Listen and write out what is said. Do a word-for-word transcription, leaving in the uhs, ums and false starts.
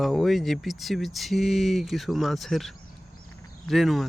ওই যে পিচ্ছি পিচ্ছি কিছু মাছের রেণু।